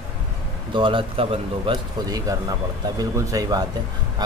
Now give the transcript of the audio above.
दौलत का बंदोबस्त खुद ही करना पड़ता है। बिल्कुल सही बात है।